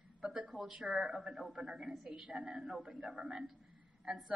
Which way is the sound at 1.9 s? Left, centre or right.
Centre.